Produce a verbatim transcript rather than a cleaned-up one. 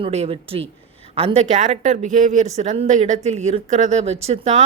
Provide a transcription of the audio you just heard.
வெற்றி. அந்த character behaviour சிறந்த இடத்தில் இருக்கிறத வச்சு தான்.